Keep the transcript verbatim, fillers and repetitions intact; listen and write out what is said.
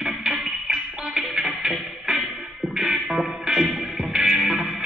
(no speech)